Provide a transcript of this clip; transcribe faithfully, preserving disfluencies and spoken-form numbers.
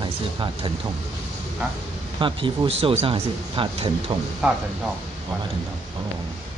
还是怕疼痛？啊？怕皮肤受伤还是怕疼痛？怕疼痛。哦，怕疼痛。哦。